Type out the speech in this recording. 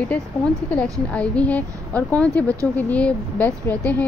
Latest कौन सी collection आई हुई है और कौन से बच्चों के लिए बेस्ट रहते हैं।